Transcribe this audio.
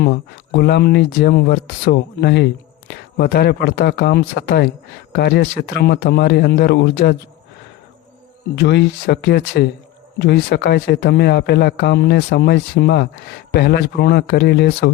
ગુલામની જેમ વર્તશો નહીં. વધારે પડતા કામ છતાંય કાર્યક્ષેત્રમાં તમારી અંદર ઊર્જા જોઈ શકાય છે. તમે આપેલા કામને સમય સીમા પહેલાં જ પૂર્ણ કરી લેશો.